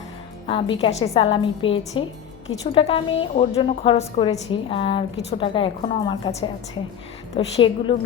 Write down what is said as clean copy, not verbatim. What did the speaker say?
বিকাশে সালামি পেয়েছি। কিছু টাকা আমি ওর জন্য খরচ করেছি, আর কিছু টাকা এখনও আমার কাছে আছে। তো সেগুলো।